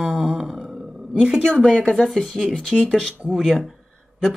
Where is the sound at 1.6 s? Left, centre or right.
Centre.